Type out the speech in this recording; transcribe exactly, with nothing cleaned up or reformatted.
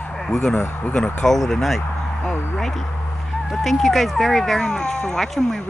We're gonna we're gonna call it a night. Alrighty. Well, thank you guys very, very much for watching. We